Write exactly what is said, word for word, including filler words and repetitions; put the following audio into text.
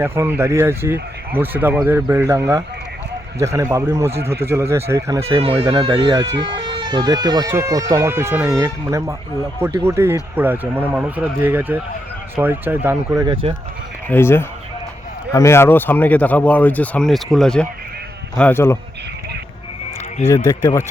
এখন দাঁড়িয়ে আছি মুর্শিদাবাদের বেলডাঙ্গা, যেখানে বাবরি মসজিদ হতে চলেছে, সেইখানে সেই ময়দানে দাঁড়িয়ে আছি। তো দেখতে পাচ্ছ কত আমার পেছনে ইট, মানে কোটি কোটি ইট পড়ে আছে, মানে মানুষরা দিয়ে গেছে, স্বইচ্ছায় দান করে গেছে। এই যে আমি আরও সামনে গিয়ে দেখাবো, আর ওই যে সামনে স্কুল আছে। হ্যাঁ চলো, এই যে দেখতে পাচ্ছ।